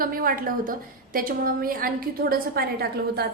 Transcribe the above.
कमी वाटलं होतं, त्याच्यामुळं मी आणखी थोडंसं पाणी टाकलं होतं.